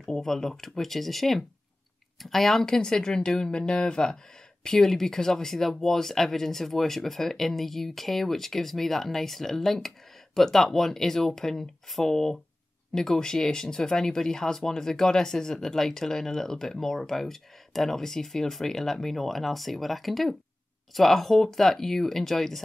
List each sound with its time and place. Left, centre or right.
0.0 s speech: centre
2.6 s a woman's voice: centre
4.6 s speech: centre